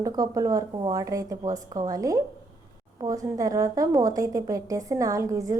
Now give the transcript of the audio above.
2 కప్పుల వరకు వాటర్ అయితే పోసుకోవాలి. పోసిన తర్వాత మూత అయితే పెట్టేసి 4 విజిల్.